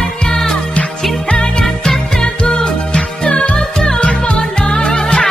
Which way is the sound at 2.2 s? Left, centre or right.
Left.